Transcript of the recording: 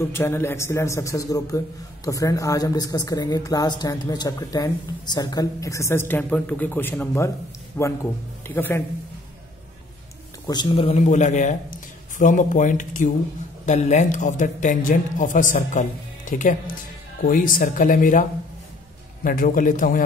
Channel excellent success group. तो friend आज हम डिस्कस करेंगे क्लास 10th में chapter 10 circle exercise 10.2 के क्वेश्चन नंबर 1 को। ठीक है फ्रेंड, तो क्वेश्चन नंबर 1 में बोला गया है from a point Q the length of the tangent of a circle. ठीक है, कोई सर्कल है मेरा, मैं ड्रॉ कर लेता हूँ।